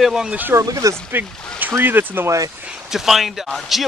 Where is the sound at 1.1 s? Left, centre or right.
Right.